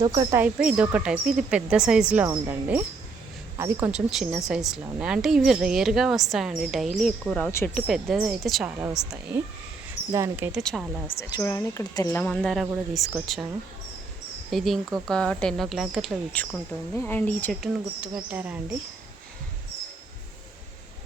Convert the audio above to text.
ఇదొక టైపు, ఇదొక టైపు. ఇది పెద్ద సైజులో ఉందండి, అది కొంచెం చిన్న సైజులో ఉన్నాయి. అంటే ఇవి రేర్గా వస్తాయండి, డైలీ ఎక్కువ రావు. చెట్టు పెద్దది అయితే చాలా వస్తాయి, దానికైతే చాలా వస్తాయి. చూడండి, ఇక్కడ తెల్ల మందార కూడా తీసుకొచ్చాను. ఇది ఇంకొక 10 o'clock అట్లా విచ్చుకుంటుంది. అండ్ ఈ చెట్టును గుర్తుపట్టారా అండి?